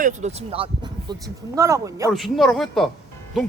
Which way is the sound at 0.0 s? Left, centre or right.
Centre.